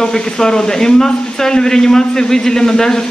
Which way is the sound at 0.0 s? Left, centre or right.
Centre.